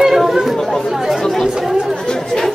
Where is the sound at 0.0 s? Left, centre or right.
Centre.